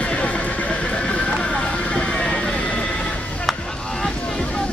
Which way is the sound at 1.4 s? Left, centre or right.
Left.